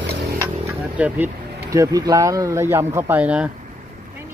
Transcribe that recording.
เจอพริกร้านระยำเข้าไปนะ